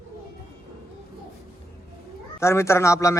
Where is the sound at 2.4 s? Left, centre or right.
Centre.